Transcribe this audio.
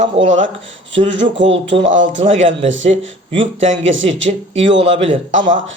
Tam olarak sürücü koltuğun altına gelmesi yük dengesi için iyi olabilir ama